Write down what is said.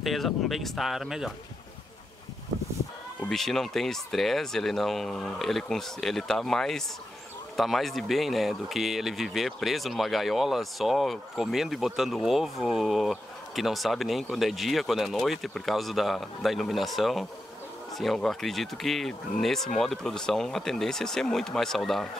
Certeza um bem-estar melhor. O bichinho não tem estresse, ele tá mais de bem, né, do que ele viver preso numa gaiola só comendo e botando ovo, que não sabe nem quando é dia, quando é noite, por causa da iluminação. Sim, eu acredito que nesse modo de produção a tendência é ser muito mais saudável.